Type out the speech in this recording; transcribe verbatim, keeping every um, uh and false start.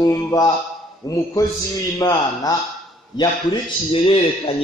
Umukozi w'Imana yakurikiye yerekanye.